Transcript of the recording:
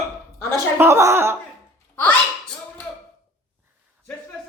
Anlaşabiliriz. Baba. Hayır. Yavrum. Ses.